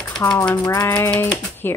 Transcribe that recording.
column right here.